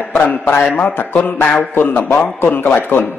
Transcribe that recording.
ប្រឹងប្រែមកថាគុណដាវគុណដំបងគុណក្បាច់គុណ។